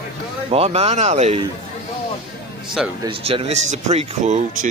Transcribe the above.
My man Ali. So, ladies and gentlemen, this is a prequel to